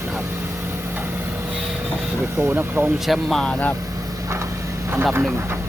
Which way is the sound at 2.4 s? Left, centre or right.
Right.